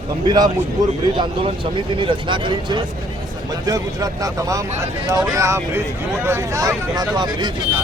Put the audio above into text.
Gambhira Mujpur bridge આંદોલન સમિતિની રચના કરી છે. મધ્ય ગુજરાતના તમામ જિલ્લાઓને આ બ્રિજ જીવોદોરી સમાન ગણાતો આ બ્રિજ.